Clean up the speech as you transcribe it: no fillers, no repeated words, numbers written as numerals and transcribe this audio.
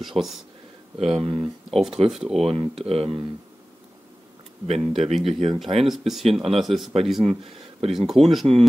Geschoss auftrifft. Und wenn der Winkel hier ein kleines bisschen anders ist, bei diesen konischen